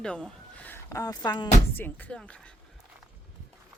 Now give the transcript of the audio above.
เดี๋ยว ฟังเสียงเครื่องค่ะ